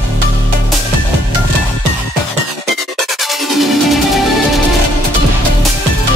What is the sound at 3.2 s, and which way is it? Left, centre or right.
Music, centre.